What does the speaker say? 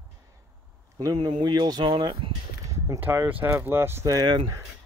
Aluminum wheels on it. Them tires have less than